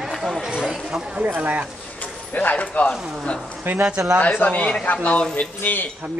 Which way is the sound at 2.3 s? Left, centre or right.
Left.